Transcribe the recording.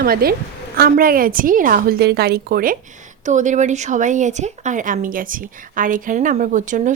আমরা গেছি রাহুলদের গাড়ি করে, তো ওদের বাড়ির সবাই গেছে আর আমি গেছি। আর এখানে না আমরা প্রচণ্ড।